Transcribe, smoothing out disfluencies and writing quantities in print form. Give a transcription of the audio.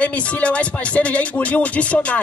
MC Léo mais parceiro já engoliu um dicionário.